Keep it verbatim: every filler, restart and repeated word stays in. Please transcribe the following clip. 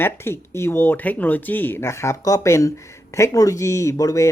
Matrix Evo Technology นะครับ ก็เป็นเทคโนโลยีบริเวณ